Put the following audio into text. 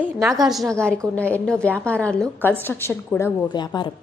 నాగార్జున గారికి ఉన్న ఎన్నో వ్యాపారాల్లో కన్స్ట్రక్షన్ కూడా ఓ వ్యాపారం.